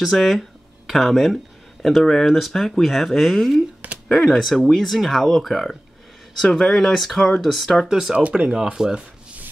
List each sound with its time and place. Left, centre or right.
0.0 s speech: centre
3.8 s a sound: centre
4.2 s speech: centre
8.2 s speech: centre